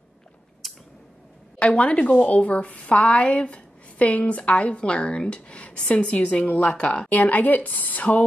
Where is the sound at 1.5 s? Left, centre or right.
Left.